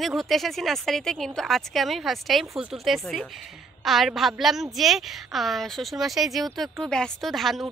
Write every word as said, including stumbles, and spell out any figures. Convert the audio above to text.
ঘুরতে এসেছি নার্সারিতে, কিন্তু আজকে আমি ফার্স্ট টাইম ফুল তুলতে এসেছি। আর ভাবলাম যে শ্বশুরমশাই যেহেতু একটু ব্যস্ত, ধান।